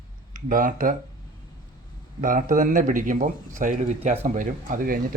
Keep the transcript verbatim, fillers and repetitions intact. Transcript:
Dot dot തന്നെ പിടിക്കുമ്പം side വ്യത്യാസം വരും. അത് കഴിഞ്ഞിട്ട്.